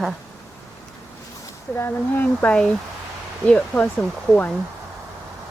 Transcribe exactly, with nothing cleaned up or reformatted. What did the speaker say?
ค่ะ เสียดายมันแห้งไป เยอะพอสมควร